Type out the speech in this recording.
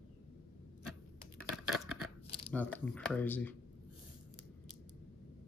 Nothing crazy.